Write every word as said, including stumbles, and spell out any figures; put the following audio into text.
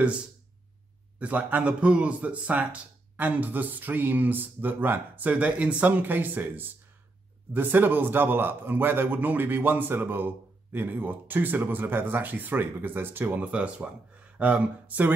It's like, and the pools that sat and the streams that ran. So that in some cases, the syllables double up, and where there would normally be one syllable, you know, or two syllables in a pair, there's actually three because there's two on the first one. Um, so.